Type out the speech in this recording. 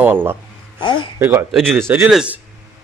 والله. اقعد، اجلس اجلس.